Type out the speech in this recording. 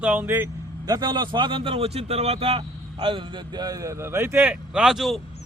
ఉంది. గతంలో స్వాతంత్రం వచ్చిన తర్వాత రైతే రాజు.